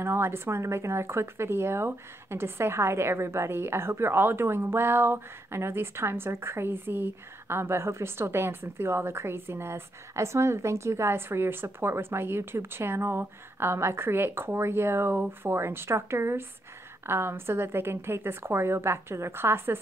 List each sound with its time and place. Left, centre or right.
0.0 s speech: right